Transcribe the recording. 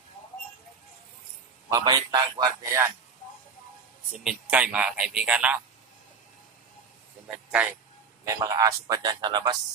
Mabait na gwardiya yan. Si Midkay, mga kaibigan na. Si Medkay. May mga aso pa dyan sa labas.